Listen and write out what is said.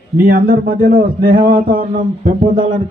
మీ అందరి మధ్యలో స్నేహ వాతావరణం పెంపొందాలని.